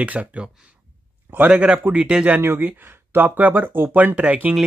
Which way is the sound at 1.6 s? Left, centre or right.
Right.